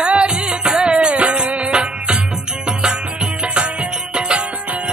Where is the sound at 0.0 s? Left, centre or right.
Right.